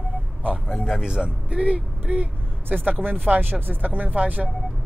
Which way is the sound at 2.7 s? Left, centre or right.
Right.